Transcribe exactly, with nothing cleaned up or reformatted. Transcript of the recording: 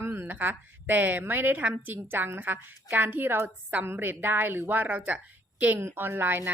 นะคะ แต่ไม่ได้ทำจริงจังนะคะ การที่เราสำเร็จได้หรือว่าเราจะเก่งออนไลน์นั้น